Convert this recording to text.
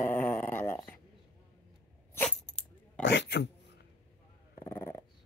So these run 325.